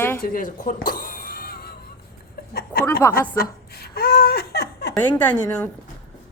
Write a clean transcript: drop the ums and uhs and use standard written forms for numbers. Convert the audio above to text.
저기에서 코를 박았어. 여행 다니는.